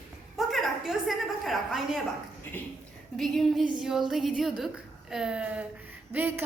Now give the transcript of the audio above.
Bakarak, gözlerine bakarak, aynaya bak. Bir gün biz yolda gidiyorduk ve